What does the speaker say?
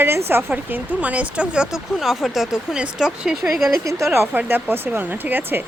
Clearance offer কিন্তু, মানে stock যতক্ষণ অফার ততক্ষণ, স্টক শেষ হয়ে গেলে কিন্তু আর অফার দেওয়া পসিবল না, ঠিক আছে?